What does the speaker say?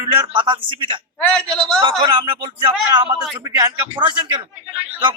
বাধা দিছি বিধায়। তখন আমরা বলছি আপনারা আমাদের শ্রমিককে হ্যান্ডকাপ করাইছেন কেন? তখন।